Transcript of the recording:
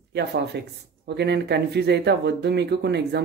F of x. Okay, నేను confuse అయితే అవ్వద్దు, మీకు కొన్ని ఎగ్జాంపుల్.